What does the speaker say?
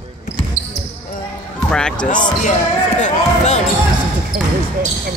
Practice. Oh, yeah. Some.